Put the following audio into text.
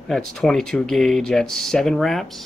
That's 22 gauge at 7 wraps.